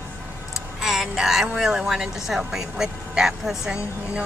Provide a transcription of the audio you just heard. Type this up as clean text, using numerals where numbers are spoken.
And I really wanted to celebrate with that person, you know.